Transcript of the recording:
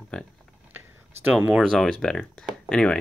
But still, more is always better. Anyway.